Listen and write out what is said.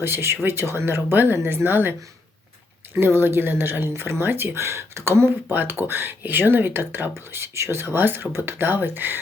Що ви цього не робили, не знали, не володіли, на жаль, інформацією. В такому випадку, якщо навіть так трапилось, що за вас роботодавець